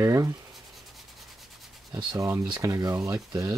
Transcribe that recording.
So I'm just gonna go like this.